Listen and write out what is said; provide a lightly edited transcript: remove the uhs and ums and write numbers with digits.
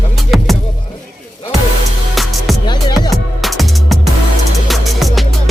రాజా.